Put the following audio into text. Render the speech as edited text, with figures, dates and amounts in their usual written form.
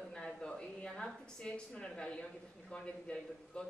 Εδώ. Η ανάπτυξη έξυπνων εργαλείων και τεχνικών για τη διαλειτουργικότητα.